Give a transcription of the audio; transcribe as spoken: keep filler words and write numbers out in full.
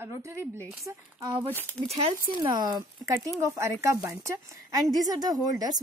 Rotary blades, uh, which, which helps in uh, cutting of areca bunch, and these are the holders.